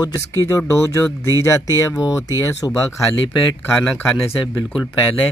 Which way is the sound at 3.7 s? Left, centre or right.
Centre.